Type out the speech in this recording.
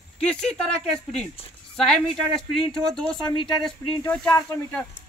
किसी तरह के sprint, 100 metre sprint हो, 200 मीटर स्प्रिंट हो, 400 मीटर।